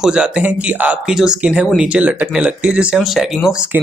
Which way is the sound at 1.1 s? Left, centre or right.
Centre.